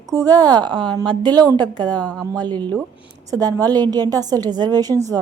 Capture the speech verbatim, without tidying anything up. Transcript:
ఎక్కువగా మధ్యలో ఉంటుంది కదా అమ్మ ఇల్లు. సో దానివల్ల ఏంటి అంటే అసలు రిజర్వేషన్స్.